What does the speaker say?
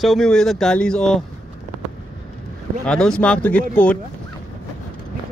Show me where the gullies are. I don't smaak to get caught.